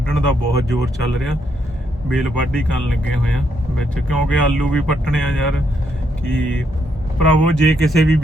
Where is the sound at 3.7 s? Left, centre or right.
Centre.